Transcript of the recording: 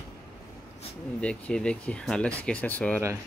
देखिए देखिए अलेक्स कैसा सो रहा है।